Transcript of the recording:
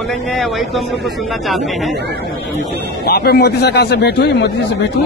बोलेंगे वही तो हम लोग को सुनना चाहते हैं। वहाँ पे मोदी सरकार से भेंट हुई, मोदी जी से भेंट हुई?